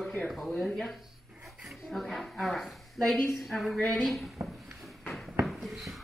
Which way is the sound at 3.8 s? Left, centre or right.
Left.